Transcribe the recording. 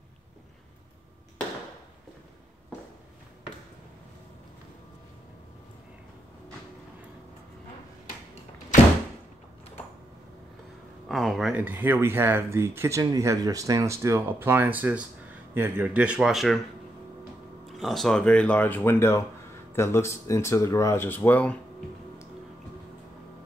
All right, and here we have the kitchen. You have your stainless steel appliances. You have your dishwasher. Also a very large window that looks into the garage as well.